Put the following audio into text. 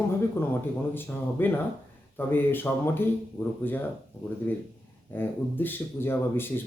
ভাবে কোনো মঠে কোনো কিছু হবে না, তবে সব মঠেই গুরু পূজা, গুরুদেবের উদ্দেশ্যে পূজা বা বিশেষ।